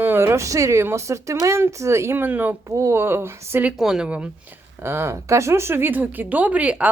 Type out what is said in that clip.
Розширюємо асортимент іменно по силіконовим. Кажу, що відгуки добрі,